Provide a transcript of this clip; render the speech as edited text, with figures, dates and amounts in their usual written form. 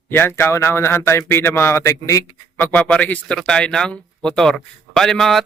Yan, kauna-unahan tayong pila mga kateknik. Magpaparehistro tayo ng motor. Bali mga